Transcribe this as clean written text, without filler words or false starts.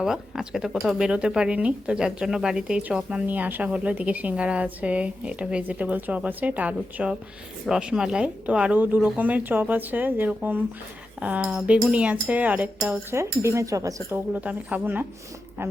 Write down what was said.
আজকে তো কোথাও বেরোতে পারিনি, তো যার জন্য বাড়িতেই চপ নিয়ে আসা হলো। এদিকে সিঙ্গারা আছে, এটা ভেজিটেবল চপ আছে, এটা আলুর চপ, রসমালাই। তো আরও দু রকমের চপ আছে, যেরকম বেগুনি আছে, আরেকটা হচ্ছে ডিমের চপ আছে। তো ওগুলো তো আমি খাবো না। আমি।